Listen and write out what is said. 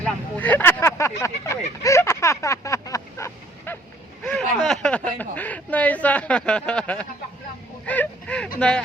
Nice ah.